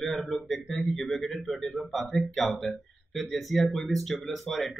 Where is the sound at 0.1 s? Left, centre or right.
Centre.